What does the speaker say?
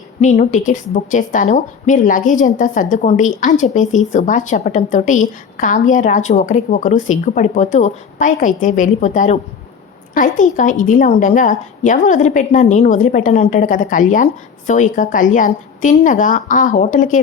నేను tickets book చేస్తాను, మీరు లగేజ్ అంతా సర్దుకోండి అని చెప్పేసి సుభాష్ చెప్పడంతో కావ్య రాజు ఒకరికి ఒకరు సిగ్గుపడిపోతూ పైకైతే వెళ్ళిపోతారు. అయితే ఇక ఇదిలా ఉండగా ఎవరు వదిలిపెట్టినా నేను వదిలిపెట్టను అంటాడు కదా కళ్యాణ్. సో ఇక కళ్యాణ్ తిన్నగా ఆ హోటల్కే.